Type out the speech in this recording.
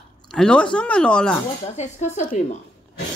老什么老了？我这才可是对嘛。